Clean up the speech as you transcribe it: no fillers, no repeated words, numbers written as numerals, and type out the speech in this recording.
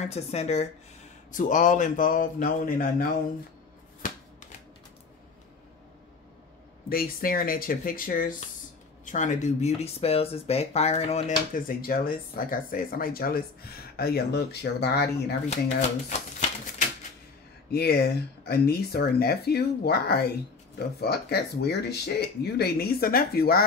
To sender to all involved, known and unknown. They staring at your pictures, trying to do beauty spells. It's backfiring on them because they jealous. Like I said, somebody jealous of your looks, your body, and everything else. Yeah, a niece or a nephew? Why? The fuck? That's weird as shit. You they niece or nephew. Why?